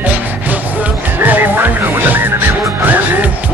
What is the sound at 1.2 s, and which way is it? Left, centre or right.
Music, right.